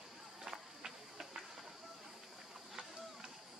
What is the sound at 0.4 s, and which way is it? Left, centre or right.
Run, centre.